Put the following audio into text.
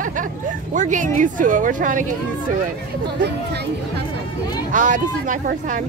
We're getting used to it. We're trying to get used to it. How many times you have come here? This is my first time.